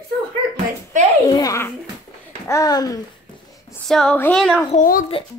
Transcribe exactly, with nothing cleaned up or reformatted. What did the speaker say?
So hurt my face. Yeah. Um, so Hannah, hold.